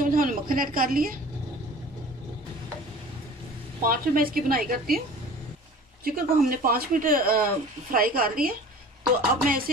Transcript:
हमने मक्खन ऐड कर लिया। 5 मिनट मैं इसकी बुनाई करती हूँ। चिकन को हमने 5 मिनट फ्राई कर लिए। तो अब मैं इसे